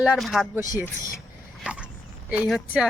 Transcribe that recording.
আর ভাত বসিয়েছি, এই হচ্ছে।